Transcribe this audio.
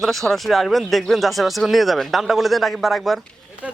আপনারা সরাসরি আসবেন, দেখবেন, যাচাই বাছাই করে নিয়ে যাবেন। দামটা বলে দেন রাকিব বার একবার। এটা।